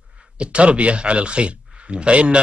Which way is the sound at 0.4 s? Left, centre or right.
Right.